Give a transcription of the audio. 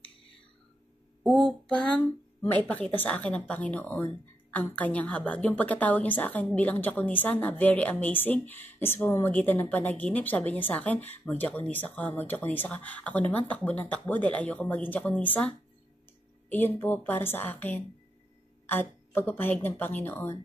Upang maipakita sa akin ng Panginoon ang kanyang habag. Yung pagkatawag niya sa akin bilang diakonisa na very amazing, na sa pamamagitan ng panaginip, sabi niya sa akin, magdiakonisa ka, magdiakonisa ka. Ako naman, takbo ng takbo dahil ayoko maging diakonisa. Iyon po para sa akin. At pagpapahayag ng Panginoon.